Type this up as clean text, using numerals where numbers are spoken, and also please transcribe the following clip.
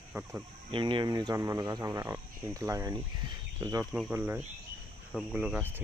অর্থাৎ এমনি এমনি জন্মানো গাছ, আমরা কিন্তু লাগাইনি। তো যত্ন করলে সবগুলো গাছ থেকে।